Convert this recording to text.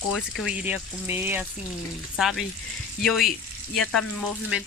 Coisa que eu iria comer, assim, sabe? E eu ia estar me movimentando.